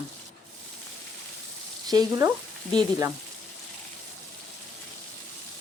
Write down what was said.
সেইগুলো দিয়ে দিলাম।